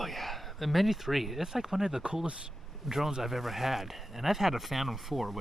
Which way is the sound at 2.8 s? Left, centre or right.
Centre.